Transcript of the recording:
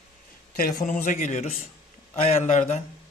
Telefonumuza geliyoruz. Ayarlardan.